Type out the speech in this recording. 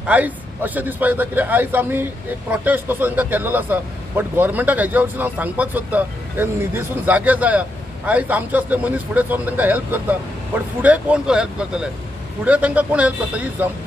आयज अशें दिसपाक येता कितें आयज आमी एक प्रोटेस्ट कसो तांकां केल्लो आसा, बट गोवोरमेंटाक हेज्या वरसून हांव सांगपाक सोदता, हे न्हिदेसून जागे जाया. आयज आमचे असले मनीस फुडें सरून तांकां हेल्प करता, बट फुडें कोण हेल्प करतले? फुडें तांकां कोण हेल्प करता? ही.